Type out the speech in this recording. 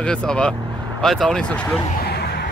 Aber war jetzt auch nicht so schlimm.